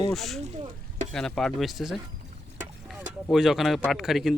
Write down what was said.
এখানে পাট বেচতেছে। ওই যখন পাট খাড়ি।